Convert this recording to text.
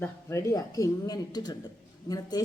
റെഡിയാക്കി ഇങ്ങനെ ഇട്ടിട്ടുണ്ട്. ഇങ്ങനെ.